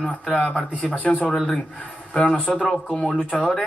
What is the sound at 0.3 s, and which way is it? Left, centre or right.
Speech, centre.